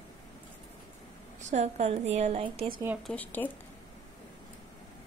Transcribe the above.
Circles here like this we have to stick.